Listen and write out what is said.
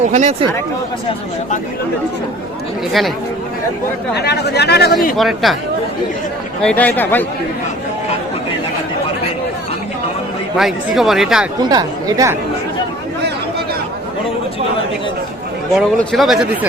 ওখানে আছে, এখানে পরেরটা, এটা এটা ভাই, ভাই কি খবর? এটা কোনটা? এটা বড়গুলো ছিল, বেচে দিচ্ছে।